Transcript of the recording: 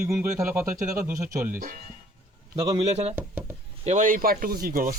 গুণ করি তাহলে কত হচ্ছে দেখো 240। দেখো মিলেছে না? এবার এই পার্টটুকু কী করবো?